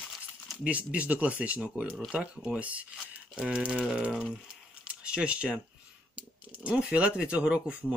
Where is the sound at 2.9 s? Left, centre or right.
Centre.